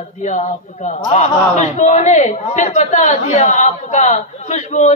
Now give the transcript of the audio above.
दिया आपका, खुशबुओं ने फिर पता दिया आपका, खुशबुओं।